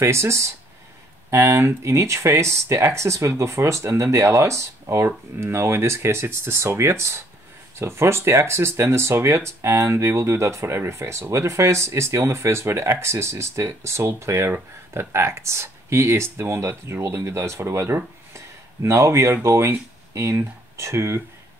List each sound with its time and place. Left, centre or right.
0.0 s speech: right